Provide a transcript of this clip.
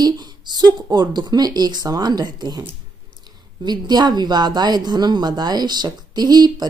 सुख और दुख में एक समान रहते हैं। विद्या विवादाय धनम मदाय शक्ति।